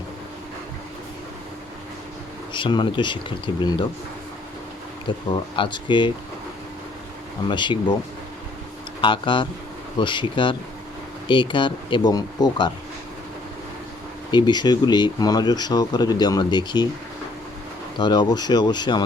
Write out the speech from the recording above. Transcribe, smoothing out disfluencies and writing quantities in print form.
সম্মানিত শিক্ষার্থীবৃন্দ, দেখো আজকে আমরা শিখব আকার, রস্বীকার, একার এবং ওকার। এই বিষয়গুলি মনোযোগ সহকারে যদি আমরা দেখি তাহলে অবশ্যই অবশ্যই।